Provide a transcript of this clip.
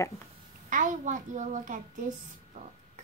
I want you to look at this book.